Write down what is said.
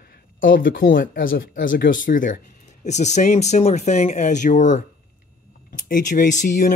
of the coolant as it goes through there. It's the same similar thing as your HVAC unit.